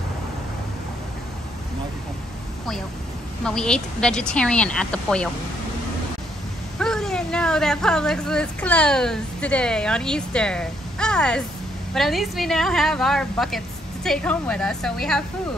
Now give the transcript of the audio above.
Pollo. But we ate vegetarian at the Pollo. Who didn't know that Publix was closed today on Easter? Us! But at least we now have our buckets to take home with us, so we have food.